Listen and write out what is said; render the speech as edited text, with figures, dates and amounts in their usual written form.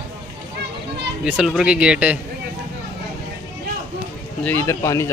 बीसलपुर की गेट है जो इधर पानी।